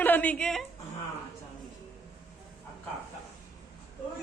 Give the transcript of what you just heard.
ಅವನಿಗೆ. ಅಕ್ಕ ಅಕ್ಕ.